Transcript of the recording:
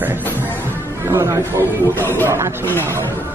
Oh my gosh. Actually, no.